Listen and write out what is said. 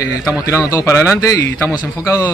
Estamos tirando todos para adelante y estamos enfocados.